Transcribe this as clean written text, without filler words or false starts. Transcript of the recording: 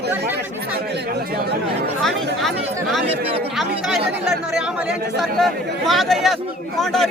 आम्ही कायद्याने लढणार आहे. आम्हाला यांच्यासारखं मागं एक तोंडावर.